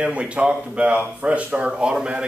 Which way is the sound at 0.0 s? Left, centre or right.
Centre.